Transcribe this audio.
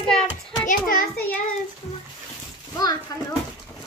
Ja, det er også det, jeg havde ønsket mig. Mor, kom nu.